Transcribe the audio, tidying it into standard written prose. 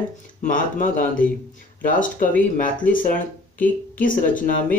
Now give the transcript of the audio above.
महात्मा गांधी। राष्ट्रकवि मैथिली शरण की किस रचना में